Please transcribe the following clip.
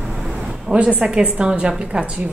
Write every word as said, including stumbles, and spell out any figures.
Hoje essa questão de aplicativo.